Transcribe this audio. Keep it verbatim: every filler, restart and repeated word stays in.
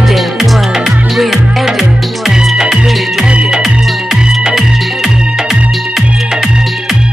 Edit, one, win, edit, one, win, edit, one, win, edit.